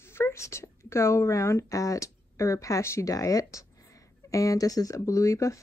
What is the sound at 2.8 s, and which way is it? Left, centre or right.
Speech, left.